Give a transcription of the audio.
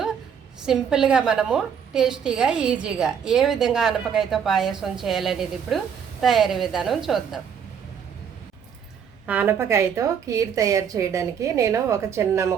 సింపుల్గా మనము టేస్టీగా ఈజీగా ఏ విధంగా ఆనపకాయతో పాయసం చేయాలనేది ఇప్పుడు తయారీ విధానం చూద్దాం. ఆనపకాయతో కీర్ తయారు చేయడానికి నేను ఒక చిన్న